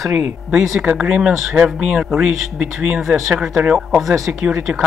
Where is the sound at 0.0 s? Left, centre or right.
Centre.